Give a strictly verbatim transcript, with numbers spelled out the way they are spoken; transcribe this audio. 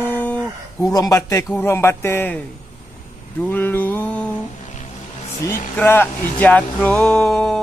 Kurang bate, kurang bate. Dulu sikra ijakro.